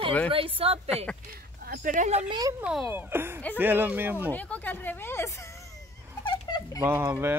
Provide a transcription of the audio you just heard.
El rey Zope. Pero es lo mismo. Sí, es lo mismo. Lo único que al revés. Vamos a ver.